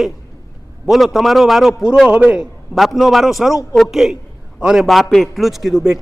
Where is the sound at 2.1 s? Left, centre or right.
Centre.